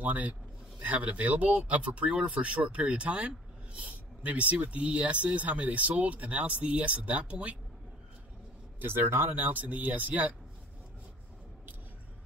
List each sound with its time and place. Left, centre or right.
0.0 s speech: right
8.7 s a man's voice: right
9.3 s speech: right